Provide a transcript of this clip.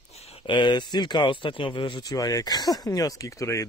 Silka ostatnio wyrzuciła jajka nioski, które jej